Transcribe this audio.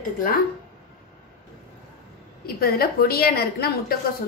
எடுத்துக்கலாம். இப்போ இதில் பொடியாக நறுக்குனா முட்டைக்கோஸ்.